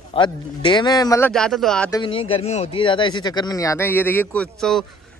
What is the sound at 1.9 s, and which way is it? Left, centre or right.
Speech, centre.